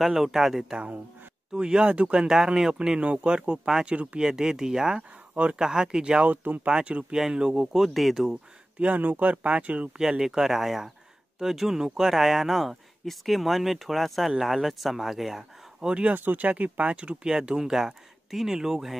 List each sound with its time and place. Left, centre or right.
0.0 s speech: centre; by 2.2 s right
2.2 s speech: centre; by 4.2 s right
4.2 s speech: centre
5.3 s speech: right
6.2 s speech: right
6.7 s speech: right; by 8.4 s centre
8.7 s speech: right
9.0 s speech: right
9.9 s speech: centre
16.1 s speech: right; by 18.9 s centre